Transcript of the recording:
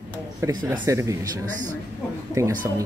Preço das cervejas. Tem a São.